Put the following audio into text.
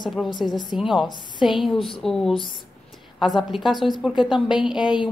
Mostrar pra vocês assim, ó, sem as aplicações, porque também é aí.